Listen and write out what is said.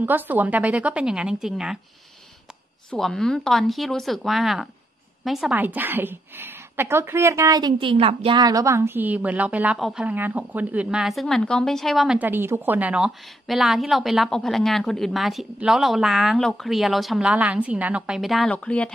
ก็สวมแต่ใบเตยก็เป็นอย่างนั้นจริงๆนะ สวมตอนที่รู้สึกว่า ไม่สบายใจ แต่ก็เครียดง่ายจริงๆ หลับยากแล้วบางทีเหมือนเราไปรับเอาพลังงานของคนอื่นมา ซึ่งมันก็ไม่ใช่ว่ามันจะดีทุกคนนะเนาะเวลาที่เราไปรับเอาพลังงานคนอื่นมาแล้วเราล้างเราเคลียร์เราชำระล้างสิ่งนั้นออกไปไม่ได้เราเครียด